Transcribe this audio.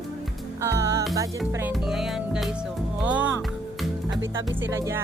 Budget friendly. Ayan guys, oh. Tabi-tabi sila dyan.